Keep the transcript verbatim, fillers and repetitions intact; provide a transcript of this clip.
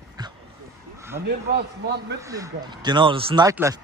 Man nimmt, was man mitnehmen kann. Genau, das ist Nightlife.